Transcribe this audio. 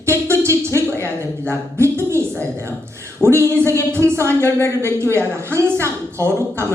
깨끗이 제거해야 됩니다. 믿음이 있어야 돼요. 우리 인생에 풍성한 열매를 맺기 위하여 항상 거룩함을.